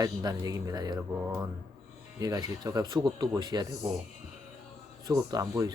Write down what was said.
된다는 얘기입니다, 여러분. 이해가시겠죠? 그러니까 수급도 보셔야 되고, 수급도 안 보이죠.